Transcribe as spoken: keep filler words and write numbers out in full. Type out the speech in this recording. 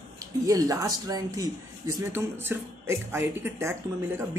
ये last rank थी जिसमें तुम सिर्फ एक आई I T का टैग तुम्हें मिलेगा।